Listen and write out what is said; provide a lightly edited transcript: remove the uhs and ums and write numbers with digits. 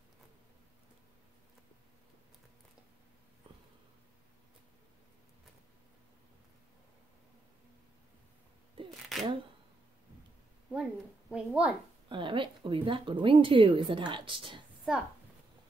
There we go. Wing one. All right, we'll be back when wing two is attached. So.